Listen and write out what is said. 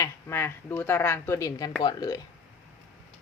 มาดูตารางตัวเด่นกันก่อนเลย